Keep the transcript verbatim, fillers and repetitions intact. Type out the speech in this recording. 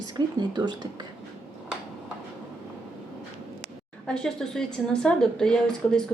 Бісквітний тортик. А що стосується насадок, то я ось колись